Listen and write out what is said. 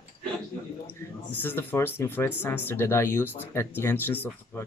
This is the first infrared sensor that I used at the entrance of the parking.